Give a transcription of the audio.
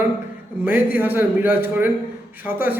মেহেদী হাসান মিরাজ করেন 87।